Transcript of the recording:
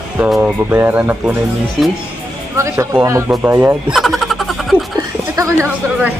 So, babayaran na po ni Mrs. Siya po ang magbabayad. Ba't ako na magbabayad?